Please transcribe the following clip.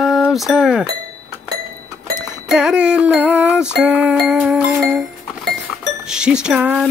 Loves her. Daddy loves her. She's trying.